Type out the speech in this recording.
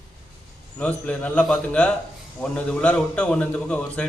Nose player நல்லா பார்த்துங்க. ஒன்று இது உள்ளார விட்டா ஒன்று இந்த பக்கம் ஒரு சைடு.